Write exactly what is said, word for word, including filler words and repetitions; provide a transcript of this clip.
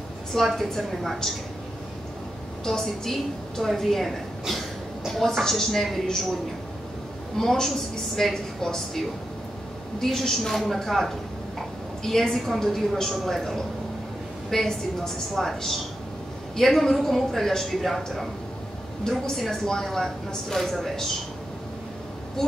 Slatke crne mačke. To si ti, to je vrijeme. Osjećaš nemir i žudnju. Mošus iz svetih kostiju. Dižeš nogu na kadu. Jezikom dodiruješ ogledalo. Bestidno se sladiš. Jednom rukom upravljaš vibratorom. Drugu si naslonila na stroj za veš.